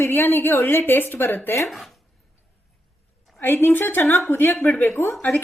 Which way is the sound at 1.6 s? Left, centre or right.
Centre.